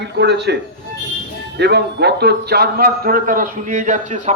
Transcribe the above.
করেছে এবং গত 4 মাস ধরে তারা শুনিয়ে যাচ্ছে।